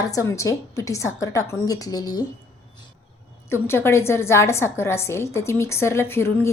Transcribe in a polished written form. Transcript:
4 चमचे पिठी साखर टाकून घेतलेली. तुमच्याकडे जर जाड साखर असेल तर ती मिक्सरला फिरून.